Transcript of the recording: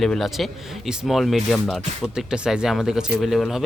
Available আছে, small, medium, large প্রত্যেকটা সাইজে আমাদের কাছে অ্যাভেলেবেল হবে।